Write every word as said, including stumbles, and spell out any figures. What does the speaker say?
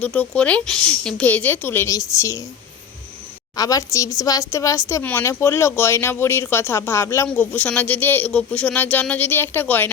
দুটো করে ভেজে তুলে নিচ্ছি। আবার চিপস ভাজতে ভাজতে মনে পড়লো গয়না বড়ির কথা। ভাবলাম গোপুসোনার যদি গোপুসোনার জন্য যদি একটা গয়না।